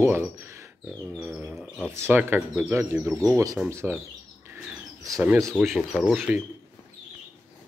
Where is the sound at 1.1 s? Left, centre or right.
Right.